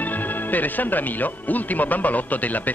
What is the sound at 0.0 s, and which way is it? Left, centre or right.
Speech, left.